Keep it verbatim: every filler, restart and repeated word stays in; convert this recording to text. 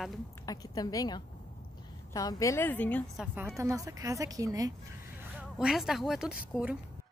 Aqui também, ó. Tá uma belezinha, só falta a nossa casa aqui, né? O resto da rua é tudo escuro.